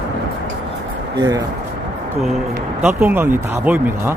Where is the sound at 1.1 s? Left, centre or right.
Centre.